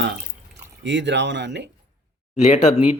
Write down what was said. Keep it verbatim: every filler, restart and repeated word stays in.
ఈ ద్రావణాన్ని లీటర్ నీటి.